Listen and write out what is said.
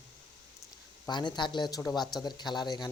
পানি থাকলে ছোট বাচ্চাদের খেলার এখানে।